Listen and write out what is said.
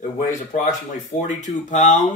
It weighs approximately 42 pounds.